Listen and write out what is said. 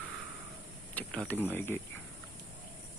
Check natin maigi.